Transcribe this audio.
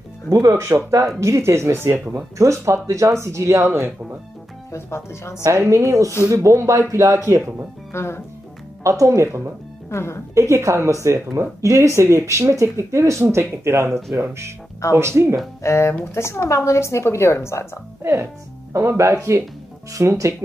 Bu workshopta Girit ezmesi yapımı, köz patlıcan Siciliano yapımı, Köz patlıcan. Ermeni usulü Bombay plaki yapımı, atom yapımı, Ege karması yapımı, ileri seviye pişirme teknikleri ve sunum teknikleri anlatılıyormuş. Anladım. Hoş değil mi? Muhteşem ama ben bunların hepsini yapabiliyorum zaten. Evet. Ama belki sunum tekniği